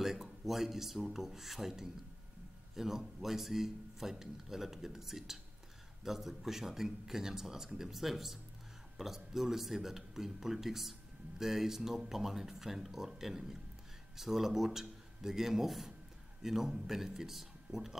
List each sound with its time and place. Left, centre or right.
0.0 s speech: centre